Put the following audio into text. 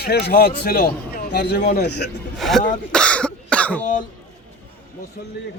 শেষ হজ ছিল তার জীবনের। আর সকল মুসল্লি।